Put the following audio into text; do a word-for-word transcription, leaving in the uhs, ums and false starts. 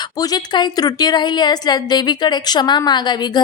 पूजेत काही त्रुटी राहिली असल्यास देवीकडे क्षमा मागावी.